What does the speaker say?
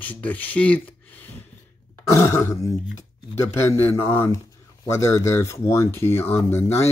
The sheath, depending on whether there's warranty on the knife.